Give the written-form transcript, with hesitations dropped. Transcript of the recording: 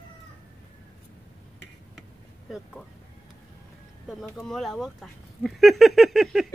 Rico. Se me quemó la boca.